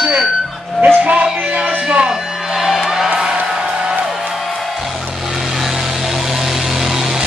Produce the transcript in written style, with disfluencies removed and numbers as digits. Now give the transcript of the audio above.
It's called Miasma.